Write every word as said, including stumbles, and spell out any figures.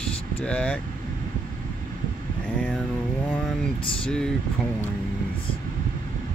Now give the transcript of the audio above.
Stack. And one, two coins.